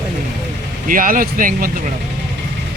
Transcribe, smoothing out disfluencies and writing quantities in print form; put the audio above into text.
ಈ ಆಲೋಚನೆ ಹೆಂಗ್ ಬಂತು ಮೇಡಮ್?